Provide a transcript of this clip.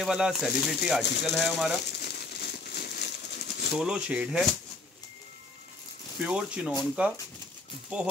वाला celebrity article है हमारा, सोलो शेड है, प्योर चिनोन का, बहुत।